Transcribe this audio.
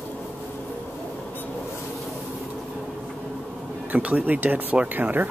Completely dead floor counter.